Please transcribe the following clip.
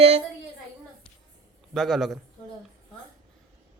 बघावं लागेल. थोडं हा.